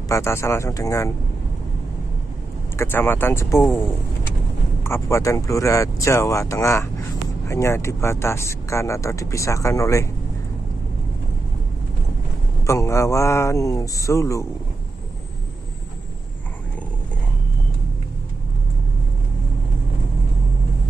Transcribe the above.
Berbatasan langsung dengan Kecamatan Cepu, Kabupaten Blora, Jawa Tengah. Hanya dibataskan atau dipisahkan oleh Bengawan Solo.